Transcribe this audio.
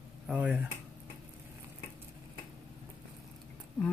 Oh yeah.